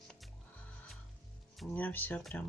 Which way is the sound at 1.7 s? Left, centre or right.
Left.